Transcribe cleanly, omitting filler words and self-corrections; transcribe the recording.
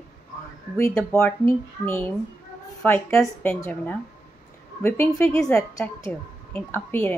With the botanic name Ficus benjamina, weeping fig is attractive in appearance.